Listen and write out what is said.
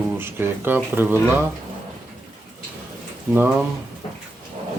Яка привела нам.